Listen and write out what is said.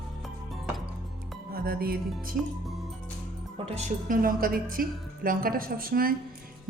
আদা দিয়ে দিচ্ছি, কটা শুকনো লঙ্কা দিচ্ছি। লঙ্কাটা সবসময়।